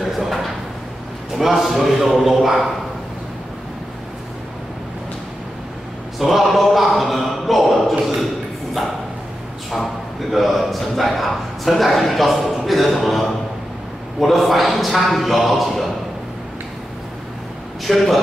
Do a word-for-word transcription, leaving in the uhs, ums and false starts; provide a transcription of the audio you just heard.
的时候，我们要使用一个 load lock。什么叫 load lock 呢？ Load 就是负载，传那个承载它，承载进去叫锁住，变成什么呢？我的反应腔体有好几个，chamber。